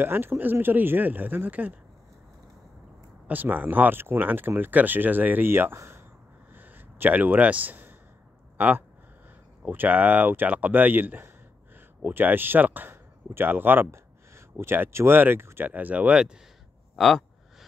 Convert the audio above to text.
عندكم أزمة رجال، هذا ما كان. اسمع، نهار تكون عندكم الكرش جزائرية تاع الوراس، وتاع القبايل وتاع الشرق وتاع الغرب وتاع التوارق وتاع الازواد.